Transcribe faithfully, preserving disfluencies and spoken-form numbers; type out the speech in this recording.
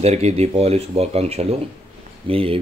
అందరికీ దీపావళి శుభాకాంక్షలు. మీ.